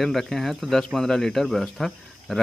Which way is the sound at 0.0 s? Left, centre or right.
Centre.